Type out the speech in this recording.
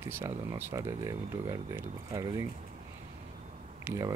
No sale de un lugar del jardín. Ya va.